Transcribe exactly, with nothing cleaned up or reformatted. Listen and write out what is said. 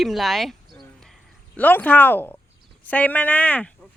มหลาย รองเท้า ใส่มานา